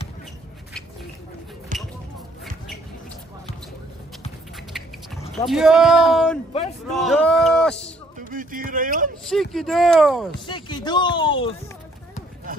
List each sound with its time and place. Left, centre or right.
1.7 s a sound: right
5.5 s speech: centre
8.3 s speech: right
9.2 s speech: centre
10.4 s speech: centre
12.5 s a sound: right